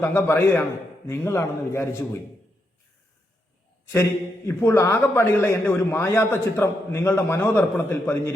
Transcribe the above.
തങ്കം പറയുകയാണ്, നിങ്ങളാണെന്ന് വിചാരിച്ചു പോയി. ശരി, ഇപ്പോൾ ആകപ്പാടെയുള്ള എന്റെ ഒരു മായാത്ത ചിത്രം നിങ്ങളുടെ മനോദർപ്പണത്തിൽ.